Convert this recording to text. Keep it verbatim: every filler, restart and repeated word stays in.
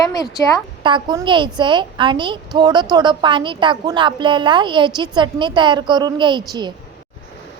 मिरच्या टाकून घ्यायचं आहे आणि थोडं थोडं पाणी टाकून आपल्याला याची चटणी तयार करून घ्यायची आहे.